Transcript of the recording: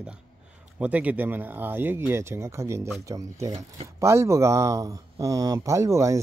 못했기 때문에, 여기에 정확하게 이제 좀 제가 밸브가.